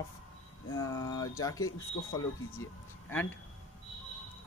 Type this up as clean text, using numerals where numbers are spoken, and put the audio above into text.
आप जाके उसको फॉलो कीजिए। एंड।